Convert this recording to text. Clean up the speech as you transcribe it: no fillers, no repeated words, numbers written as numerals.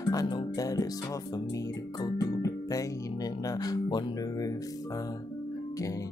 I know that it's hard for me to go through the pain, and I wonder if I can.